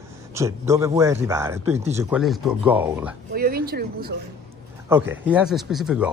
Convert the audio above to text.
Cioè, dove vuoi arrivare? Tu dici qual è il tuo goal? Voglio vincere il Busoni. Ok, he has a specific goal.